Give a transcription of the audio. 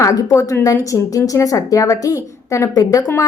ఆగిపోతుందని చింతించిన సత్యవతి తన పెద్ద కుమారుడు.